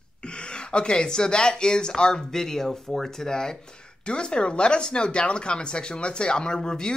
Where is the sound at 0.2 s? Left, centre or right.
Left.